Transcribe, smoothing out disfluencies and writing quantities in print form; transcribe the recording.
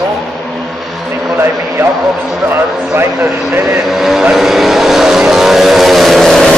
Nikolai B. Jakobsen an zweiter Stelle.